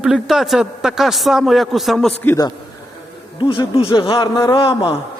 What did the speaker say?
Комплектація така ж сама, як у самоскида. Дуже-дуже гарна рама.